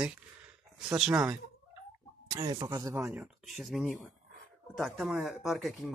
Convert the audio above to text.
Zaczynamy pokazywanie. Tu się zmieniłem. Tak, tam mamy parkę.